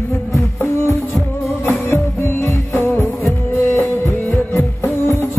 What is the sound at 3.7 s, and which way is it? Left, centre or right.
Music, left.